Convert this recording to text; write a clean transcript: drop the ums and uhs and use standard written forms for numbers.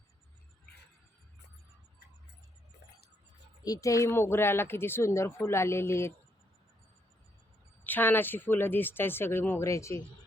इथेही मोगऱ्याला किती सुंदर फुलं आलेली आहेत. छान अशी फुलं दिसत आहेत सगळी मोगऱ्याची.